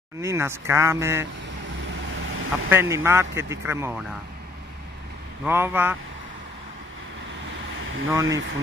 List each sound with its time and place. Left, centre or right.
0.2 s speech: centre
2.1 s vehicle: right
2.7 s speech: centre
5.4 s speech: centre
8.1 s speech: centre